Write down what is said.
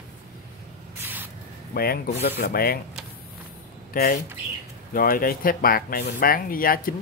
Bén cũng rất là bén. Ok. Rồi cây thép bạc này mình bán với giá 9.